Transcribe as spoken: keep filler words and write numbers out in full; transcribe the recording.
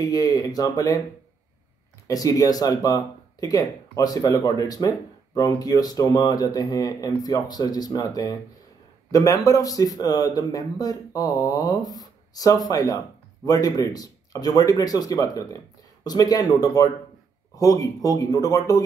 ये एग्जाम्पल है एसिडिया साल्पा, ठीक है। और सिफेलोकॉर्डेट्स में ब्रोंकियोस्टोमा आ जाते हैं, एम्फिऑक्सस जिसमें आते हैं। The member of the member of subphyla vertebrates, अब जो वर्टिब्रेट्स है उसकी बात करते हैं, उसमें क्या है, नोटोकॉर्ड होगी होगी नोटोकॉर्ड तो होगी।